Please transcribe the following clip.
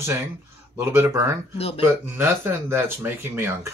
Zing, a little bit of burn, but nothing that's making me uncomfortable.